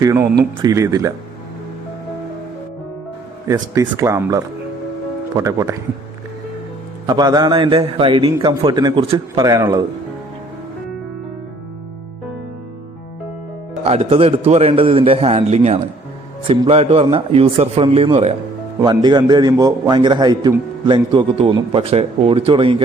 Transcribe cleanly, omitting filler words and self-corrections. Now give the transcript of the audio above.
ക്ഷീണമൊന്നും feel ചെയ്തില്ല. ST scrambler പോട്ടെ പോട്ടെ. അപ്പോൾ അതാണ് അതിന്റെ റൈഡിങ് കംഫർട്ടിനെ കുറിച്ച് പറയാനുള്ളത്. അടുത്തത് എടുത്തു പറയേണ്ടത് ഇതിന്റെ ഹാൻഡ്ലിംഗ് ആണ്. സിമ്പിളായിട്ട് പറഞ്ഞാൽ യൂസർ ഫ്രണ്ട്ലി എന്ന് പറയാം. വണ്ടി കണ്ടു കഴിയുമ്പോൾ ഭയങ്കര ഹൈറ്റും ലെങ്ത്തും ഒക്കെ തോന്നും. പക്ഷേ ഓടിച്ചു തുടങ്ങി.